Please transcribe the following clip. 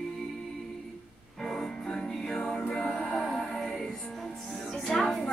Open your eyes. Is that